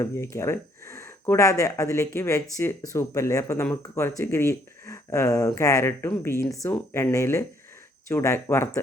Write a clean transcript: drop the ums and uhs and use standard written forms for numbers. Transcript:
ഉപയോഗിക്കാറ്. കൂടാതെ അതിലേക്ക് വെജ് സൂപ്പല്ലേ, അപ്പോൾ നമുക്ക് കുറച്ച് ക്യാരറ്റും ബീൻസും എണ്ണയിൽ വറുത്ത്.